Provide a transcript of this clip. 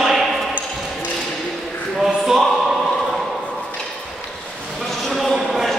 Стоп! Першочерговий.